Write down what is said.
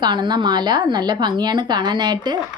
കാണുന്ന മാല നല്ല ഭംഗിയാണ് കാണാനായിട്ട്.